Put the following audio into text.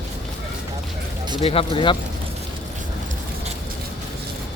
สวัสดีครับสวัสดีครับ